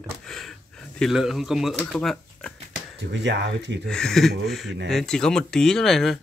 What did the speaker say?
Thịt lợn không có mỡ các bạn. Chỉ có da với thịt thôi, không có mỡ với thịt này. Nên chỉ có một tí chỗ này thôi.